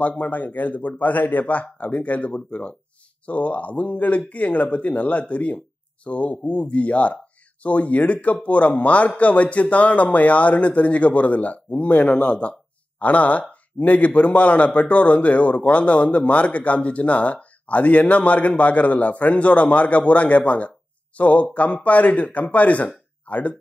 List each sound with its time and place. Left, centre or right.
0.2 s a man's voice: left